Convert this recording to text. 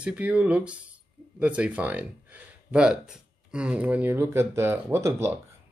CPU looks, let's say, fine, but when you look at the Waterblock,